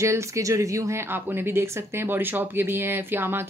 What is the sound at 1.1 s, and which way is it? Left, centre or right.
Speech, right.